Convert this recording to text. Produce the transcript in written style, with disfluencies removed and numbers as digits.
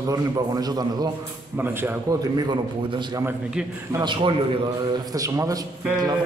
Σαντορίνη που αγωνιζόταν εδώ, Παναξιακό, τη Μύκονο που ήταν στη ΓΑΜΑ Εθνική. Ένα σχόλιο για αυτές τις ομάδες.